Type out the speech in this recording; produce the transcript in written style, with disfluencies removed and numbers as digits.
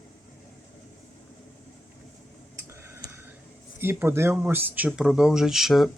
І подивимось, чи продовжить ще.